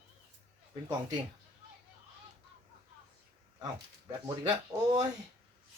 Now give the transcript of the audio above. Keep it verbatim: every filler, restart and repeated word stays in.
เป็นกล่องจริง เอ้าแบตหมดอีกแล้ว โอ้ย